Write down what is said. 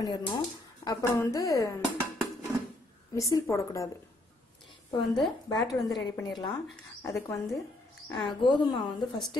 பண்ணிடணும். அப்புறம் வந்து விசில் போடக்கூடாது. இப்போ வந்து பேட்டர் வந்து ரெடி பண்ணிடலாம். அதுக்கு வந்து கோதுமை வந்து ஃபஸ்ட்டு.